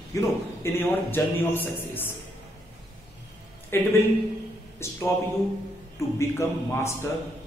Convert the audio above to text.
In your journey of success. It will stop you to become master.